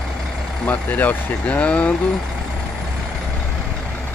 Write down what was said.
Material chegando.